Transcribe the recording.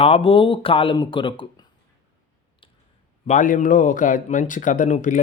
రాబోవు కాలము కొరకు. బాల్యంలో ఒక మంచి కథను పిల్లలు.